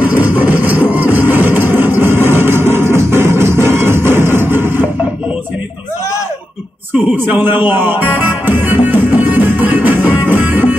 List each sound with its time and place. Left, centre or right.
0.0 s music: right
7.2 s music: right